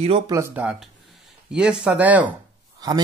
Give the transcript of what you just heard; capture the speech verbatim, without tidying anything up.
Zero plus dot, ये सदैव।